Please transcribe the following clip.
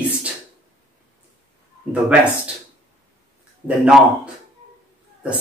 East, the west, the north, the